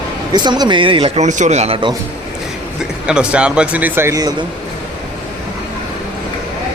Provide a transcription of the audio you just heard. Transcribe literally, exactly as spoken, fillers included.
Guys, നമുക്ക് main electronic store കാണാം കേട്ടോ. ഇത് കണ്ടോ, സ്റ്റാർബക്സിന്റെ സൈഡിലുള്ളത്.